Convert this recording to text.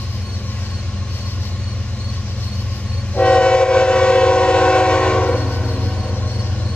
(no speech)